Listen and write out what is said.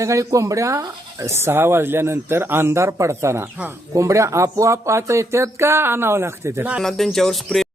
संध्याकाळी कोंबड्या 6 वाजल्यानंतर अंधार पडताना कोंबड्या आपोआप आता येतात का आणावं लागते त्या? ना, त्यांच्यावर स्प्रे.